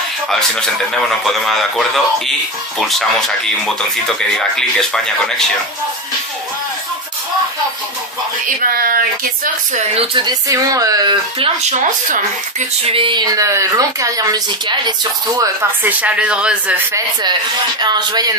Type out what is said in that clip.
A ver si nos entendemos, nos ponemos de acuerdo y pulsamos aquí un botoncito que diga clic España Connection. Eh ben, Ksox, nous te deseons plein de chance, que tu aies une longue carrière musicale et surtout par ces chaleureuses fêtes, un joyeux.